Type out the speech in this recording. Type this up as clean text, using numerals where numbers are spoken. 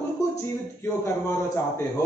को जीवित क्यों करवाना चाहते हो?